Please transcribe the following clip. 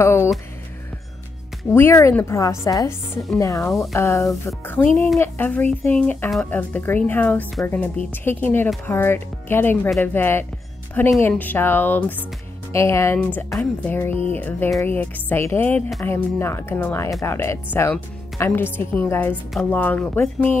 So we are in the process now of cleaning everything out of the greenhouse. We're going to be taking it apart, getting rid of it, putting in shelves, and I'm very, very excited. I am not going to lie about it. So I'm just taking you guys along with me.